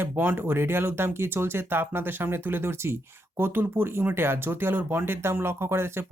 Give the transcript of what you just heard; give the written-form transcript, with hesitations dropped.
Bond ও ready আলুর দাম কি চলছে তা আপনাদের সামনে তুলে ধরছি। কোতুলপুর ইউনিটে আজ জ্যোতি আলুর বন্ডের দাম লক্ষ্য করা যাচ্ছে।